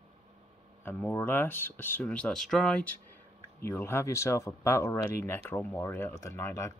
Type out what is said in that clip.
And more or less, as soon as that's dried, you'll have yourself a battle-ready Necron warrior of the Nihilakh